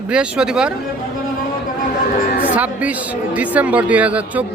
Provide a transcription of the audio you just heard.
বৃহস্পতিবার 26 ডিসেম্বর 2024।